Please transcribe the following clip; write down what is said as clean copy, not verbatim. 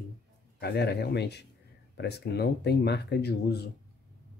Galera, realmente, parece que não tem marca de uso.